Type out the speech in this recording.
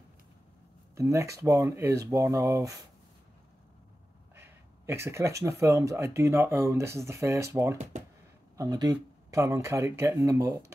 The next one is it's a collection of films I do not own. This is the first one, and I do plan on getting them all.